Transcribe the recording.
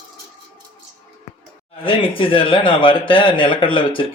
அதே மிக்சி ஜாரில் நான் வறுத்த நிலக்கடலை வச்சுருக்கேன்.